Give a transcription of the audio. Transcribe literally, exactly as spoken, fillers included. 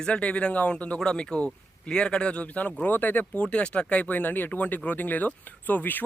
Result ఏ విధంగా ఉంటుందో కూడా మీకు క్లియర్ కట్గా చూపిస్తాను. గ్రోత్ అయితే పూర్తిగా స్ట్రక్ అయిపోయిందండి, ఎటువంటి గ్రోతింగ్ లేదు. సో విశ్వ.